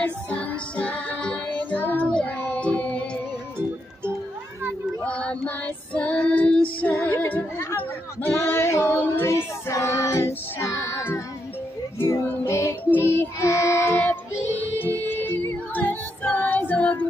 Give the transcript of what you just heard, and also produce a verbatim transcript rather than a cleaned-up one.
Sunshine away. You are my sunshine, my only sunshine. You make me happy when skies are.